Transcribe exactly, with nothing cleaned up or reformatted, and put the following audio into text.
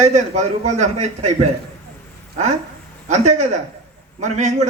అయితే పది రూపాయలు సంపాదిస్తే అయిపోయాయి. ఆ? అంతే కదా. మరి మేము కూడా.